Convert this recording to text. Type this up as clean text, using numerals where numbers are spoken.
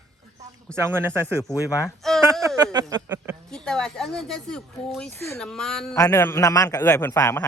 กูสิเอาเงินในไสซื้อปุ๋ยวะ เออ คิดแต่ว่าสิเอาเงินจะซื้อปุ๋ยซื้อน้ำมัน เนื้อน้ำมันกับเอื้อยเพิ่นฝากมา